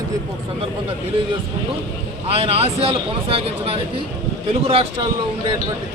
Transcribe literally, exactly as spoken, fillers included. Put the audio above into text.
చెప్పి ఒక సందర్భంగా తెలియజేసుకుంటూ, ఆయన ఆశయాలు కొనసాగించడానికి తెలుగు రాష్ట్రాల్లో ఉండేటువంటి.